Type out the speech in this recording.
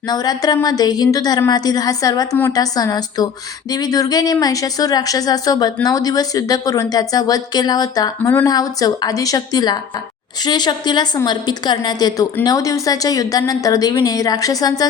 नवरात्रामध्ये हिंदू धर्मातील हा सर्वात मोठा सण असतो. देवी दुर्गेने महिषासूर राक्षसासोबत 9 दिवस युद्ध करून त्याचा वध केला होता, म्हणून हा उत्सव आदिशक्तीला, श्रीशक्तीला समर्पित करण्यात येतो. 9 दिवसाच्या युद्धानंतर देवीने राक्षसांचा.